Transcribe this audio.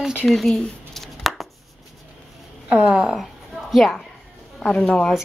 To the, yeah, I don't know what I was